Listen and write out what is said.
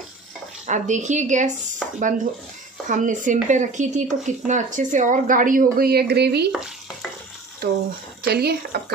आप देखिए गैस बंद हो, हमने सिम पे रखी थी तो कितना अच्छे से और गाढ़ी हो गई है ग्रेवी। तो चलिए अब।